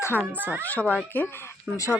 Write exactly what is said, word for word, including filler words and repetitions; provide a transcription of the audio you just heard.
Thums up সবাইকে সব।